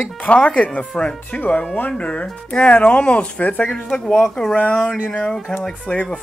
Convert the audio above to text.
Big pocket in the front too, I wonder. Yeah, it almost fits. I could just like walk around, you know, kind of like Flavor.